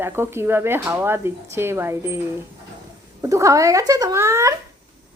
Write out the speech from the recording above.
দেখো কিভাবে হাওয়া দিচ্ছে বাইরে। তো খাওয়া হয়ে গেছে তোমার?